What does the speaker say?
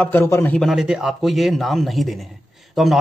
आप कर्व पर नहीं बना लेते आपको ये नाम नहीं देने हैं। तो हम।